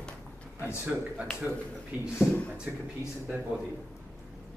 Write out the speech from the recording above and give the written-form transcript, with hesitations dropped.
I took a piece of their body.